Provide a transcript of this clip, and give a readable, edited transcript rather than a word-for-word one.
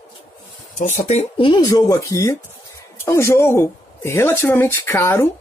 Então só tem um jogo aqui. É um jogo relativamente caro.